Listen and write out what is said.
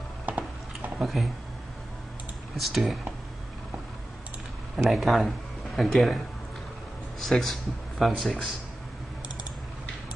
Okay, let's do it. And I got it. I get it. 656.